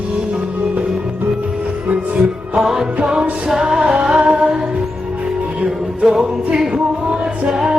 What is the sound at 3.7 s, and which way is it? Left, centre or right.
Music, right.